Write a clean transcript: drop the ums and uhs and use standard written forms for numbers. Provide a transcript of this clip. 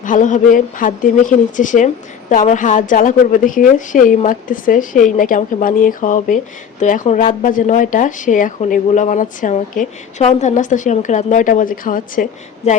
ভালোভাবে হাত দিয়ে মেখে নিচ্ছে সে। তো আমার হাত জ্বালা করবে দেখে সেই মাখতেছে, সেই নাকি আমাকে বানিয়ে খাওয়াবে। তো এখন রাত বাজে 9টা, সে এখন এগুলো বানাচ্ছে আমাকে। সন্ধ্যার নাস্তা সে আমাকে রাত 9টা বাজে খাওয়াচ্ছে। যাই।